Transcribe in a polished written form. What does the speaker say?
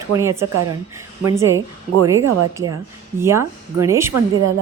आठवण याचं कारण म्हणजे गोरेगावातल्या या गणेश मंदिराला.